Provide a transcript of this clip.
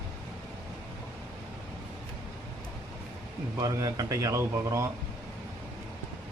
பாருங்கள், கட்டைக்கு அளவு பார்க்குறோம்.